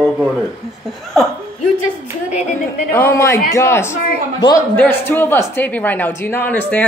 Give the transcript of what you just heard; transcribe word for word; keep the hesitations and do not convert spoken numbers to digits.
On it. You just tooted in the middle. Oh my gosh. But there's two of us taping right now. Do you not understand?